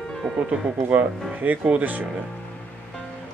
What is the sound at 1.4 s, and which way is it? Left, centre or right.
Speech, right.